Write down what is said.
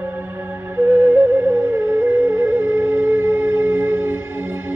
(no speech)